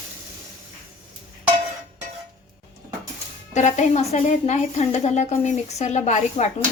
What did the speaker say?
तर आता हे मसाले आहेत ना, हे थंड झालं का मी मिक्सरला बारीक वाटून.